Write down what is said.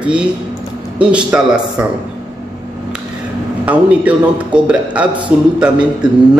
Aqui, instalação. A Unitel não te cobra absolutamente